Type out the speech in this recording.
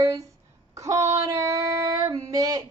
Connor